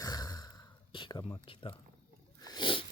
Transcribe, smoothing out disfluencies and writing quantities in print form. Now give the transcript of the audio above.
기가 막히다.